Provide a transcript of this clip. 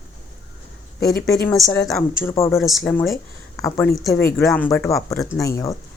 Peri peri मसाल्यात आमचूर powder असल्यामुळे आपण इथे वेगळं आंबट वापरत नाही आहोत.